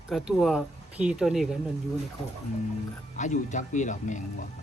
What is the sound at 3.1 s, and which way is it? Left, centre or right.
Speech, left.